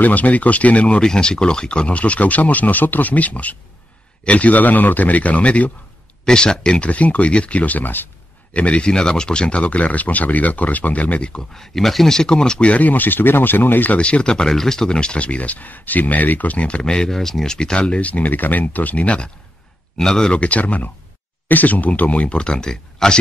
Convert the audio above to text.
Problemas médicos tienen un origen psicológico, nos los causamos nosotros mismos. El ciudadano norteamericano medio pesa entre 5 y 10 kilos de más. En medicina damos por sentado que la responsabilidad corresponde al médico. Imagínense cómo nos cuidaríamos si estuviéramos en una isla desierta para el resto de nuestras vidas, sin médicos, ni enfermeras, ni hospitales, ni medicamentos, ni nada. Nada de lo que echar mano. Este es un punto muy importante. Así